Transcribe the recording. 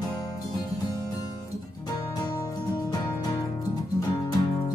(no speech)